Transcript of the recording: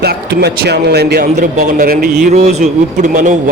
Back to my channel అండి. అందరూ బాగున్నారండి. ఈరోజు ఇప్పుడు మనం